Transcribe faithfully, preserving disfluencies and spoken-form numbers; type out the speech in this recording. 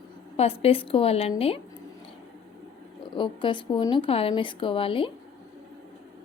పసుపు వేసుకోవాలండి. ఒక స్పూను కారం వేసుకోవాలి.